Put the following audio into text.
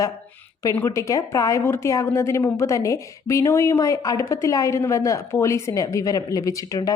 പെൺകുട്ടിക്ക് പ്രായപൂർത്തിയാകുന്നതിന് മുമ്പ് തന്നെ ബിനോയിയുമായി അടുപ്പത്തിലായിരുന്നുവെന്ന് പോലീസിന് വിവരം ലഭിച്ചിട്ടുണ്ട്.